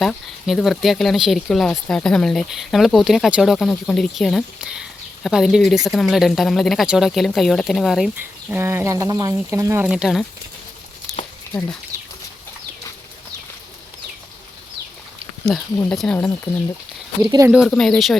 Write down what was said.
ഇനി ഇത് വൃത്തിയാക്കലാണ് ശരിക്കുള്ള അവസ്ഥ കേട്ടോ. നമ്മൾ പോത്തിനെ കച്ചവടമൊക്കെ നോക്കിക്കൊണ്ടിരിക്കുകയാണ്. അപ്പോൾ അതിന്റെ വീഡിയോസൊക്കെ നമ്മൾ ഇടണ്ട. നമ്മളിതിനെ കച്ചവടമാക്കിയാലും കയ്യോടെ തന്നെ വേറെയും രണ്ടെണ്ണം വാങ്ങിക്കണം എന്ന് പറഞ്ഞിട്ടാണ്. കണ്ട, ഗുണ്ടച്ചൻ അവിടെ നിൽക്കുന്നുണ്ട്. ഇവർക്ക് രണ്ടുപേർക്കും ഏകദേശം.